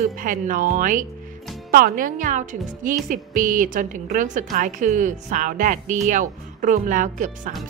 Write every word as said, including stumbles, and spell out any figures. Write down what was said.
แผ่นน้อย ต่อเนื่องยาวถึง ยี่สิบ ปีจนถึงเรื่องสุดท้ายคือสาวแดดเดียว รวมแล้วเกือบ